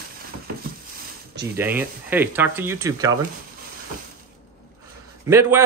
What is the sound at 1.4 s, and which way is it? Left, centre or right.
Speech, centre.